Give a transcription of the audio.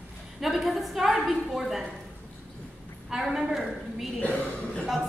No, because it started before then. I remember reading about